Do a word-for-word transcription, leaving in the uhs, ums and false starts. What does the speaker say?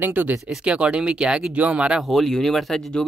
To this, इसके according भी क्या है कि जो हमारा होल यूनिवर्स है, जो।